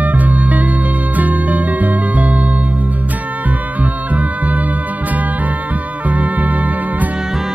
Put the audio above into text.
(no speech)